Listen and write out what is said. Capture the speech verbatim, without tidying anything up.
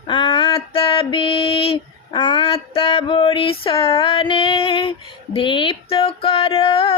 আত্মা বি আত্মা বরিশানে দীপ্ত কর।